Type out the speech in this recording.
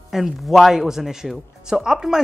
And why it was an issue. So Optimized